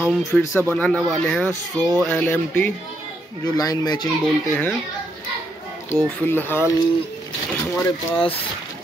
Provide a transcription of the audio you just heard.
हम फिर से बनाने वाले हैं 100 LMT, जो लाइन मैचिंग बोलते हैं। तो फ़िलहाल हमारे पास।